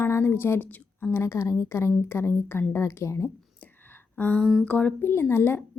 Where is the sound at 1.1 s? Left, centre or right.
Left.